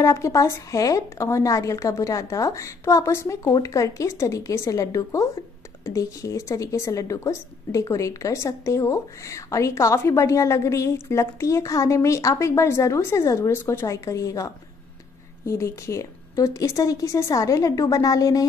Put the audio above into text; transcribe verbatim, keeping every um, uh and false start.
आपके पास है और नारियल का बुरादा तो आप उसमें कोट करके इस तरीके से लड्डू को देखिए इस तरीके से लड्डू को डेकोरेट कर सकते हो। और ये काफ़ी बढ़िया लग रही लगती है खाने में। आप एक बार ज़रूर से ज़रूर इसको ट्राई करिएगा। ये देखिए, तो इस तरीके से सारे लड्डू बना लेने हैं।